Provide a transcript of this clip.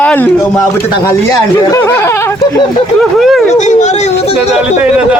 Ikaw umabot sa tanghalian. Nadali tayo, nadali.